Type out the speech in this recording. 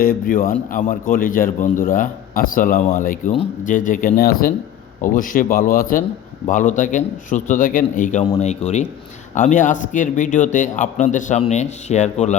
Everyone, আমার কলিজার বন্ধুরা, আসসালামু আলাইকুম। যে যেখানে আছেন অবশ্যই ভালো আছেন, ভালো থাকেন, সুস্থ থাকেন, এই কামনাই করি। আমি আজকের ভিডিওতে আপনাদের সামনে শেয়ার করলাম।